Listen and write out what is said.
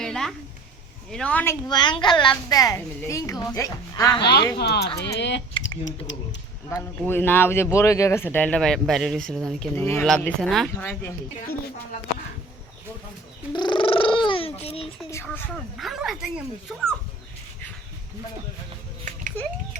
এটা অনেক ভয়ঙ্কর লাভ দেয়। ওই না, ওই যে বড় গেছে, ডালটা বাইরে রয়েছিল জানি কেন লাভ দিছে না।